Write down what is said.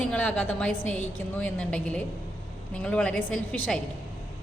നിങ്ങളെ അഗാധമായി സ്നേഹിക്കുന്നു എന്നുണ്ടെങ്കിൽ നിങ്ങൾ വളരെ സെൽഫിഷായിരിക്കും.